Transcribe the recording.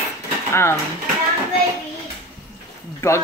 Bug.